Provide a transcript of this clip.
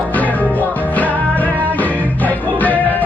괴로워. 사랑은 달콤해.